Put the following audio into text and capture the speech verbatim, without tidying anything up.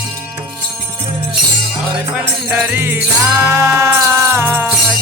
पंढरीला.